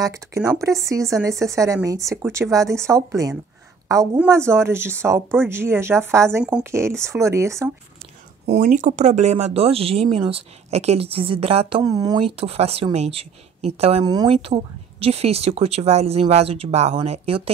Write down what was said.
Cacto que não precisa necessariamente ser cultivado em sol pleno. Algumas horas de sol por dia já fazem com que eles floresçam. O único problema dos gimnos é que eles desidratam muito facilmente, então é muito difícil cultivar eles em vaso de barro, né?